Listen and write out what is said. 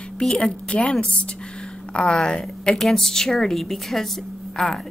Be against charity, because